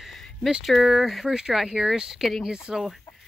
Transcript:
Mr. Rooster out here is getting his little